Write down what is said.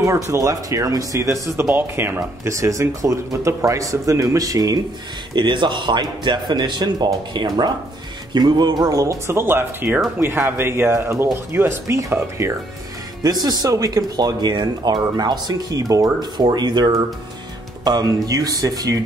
Over to the left here, and we see this is the ball camera. This is included with the price of the new machine. It is a high definition ball camera. If you move over a little to the left here, we have a little USB hub here. This is so we can plug in our mouse and keyboard for either use if you